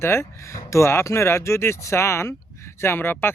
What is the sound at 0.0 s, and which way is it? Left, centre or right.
Speech, left.